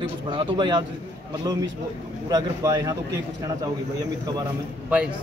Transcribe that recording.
कुछ बना। तो भाई आज मतलब अमित पूरा घर पाए हैं, तो क्या कुछ कहना चाहोगे भाई अमित के बारे में? भाई।